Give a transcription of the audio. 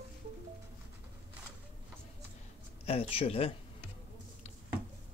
Evet, şöyle.